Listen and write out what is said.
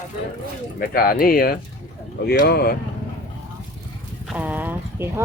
Mekani ya. Ogi ho. Sige ho.